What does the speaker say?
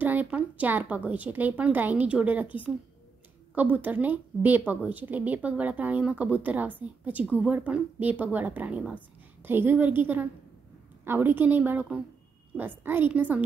કૂતરાને પણ ચાર પગ હોય છે, એટલે એ પણ ગાયની જોડે રાખીશું. કબૂતરને બે પગ હોય છે, એટલે બે પગવાળા પ્રાણીઓમાં કબૂતર આવશે. પછી ઘુવડ પણ બે પગવાળા પ્રાણીઓમાં આવશે. થઈ ગયું વર્ગીકરણ. આવડ્યું કે નહીં બાળકો? બસ આ રીતના સમજ.